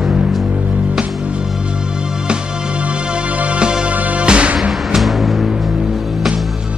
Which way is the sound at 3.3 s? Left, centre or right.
Right.